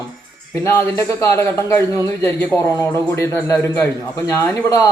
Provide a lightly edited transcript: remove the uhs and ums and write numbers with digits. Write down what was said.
പിന്നെ അതിന്റെയൊക്കെ കാലഘട്ടം കഴിഞ്ഞു എന്ന് വിചാരിക്കുക, കൊറോണയോട് കൂടിയിട്ട് എല്ലാവരും കഴിഞ്ഞു. അപ്പം ഞാനിവിടെ